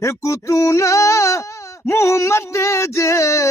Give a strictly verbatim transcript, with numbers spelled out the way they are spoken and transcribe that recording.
हिकु तूं न मुंहुं मटे जे।